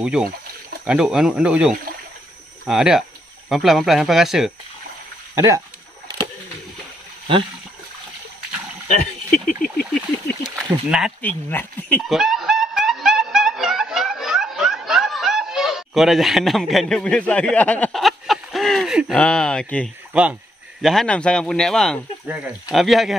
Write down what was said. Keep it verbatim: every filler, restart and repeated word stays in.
Ujung. Anduk, anduk, anduk ujung. Ha, ada tak? Pelan-pelan, pelan-pelan sampai rasa. Ada tak? Ha? Nothing, nothing. Kau, kau dah jahanamkan dia punya sarang. Ha, okey. Bang, jahanam sarang punek bang. Biarkan. Ha, biarkan.